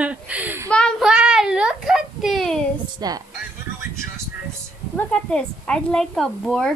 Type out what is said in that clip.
Mama, look at this. What's that? Look at this. I'd like a burger.